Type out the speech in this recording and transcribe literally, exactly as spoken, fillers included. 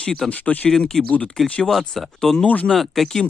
Рассчитан, что черенки будут кильчеваться, то нужно каким